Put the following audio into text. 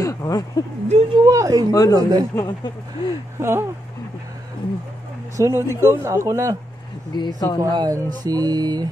Jujuwain mo na. Ha? Sunod ikaw na, ako na. Si Di ikaw na. Kuan, si.